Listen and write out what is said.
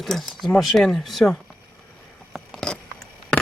З машини, все.